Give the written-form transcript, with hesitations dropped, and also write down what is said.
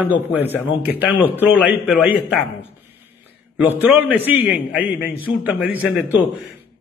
Fuerza, ¿no? Aunque están los trolls ahí, pero ahí estamos. Los trolls me siguen ahí, me insultan, me dicen de todo.